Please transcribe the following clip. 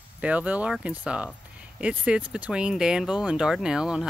Bellville, Arkansas. It sits between Danville and Dardanelle on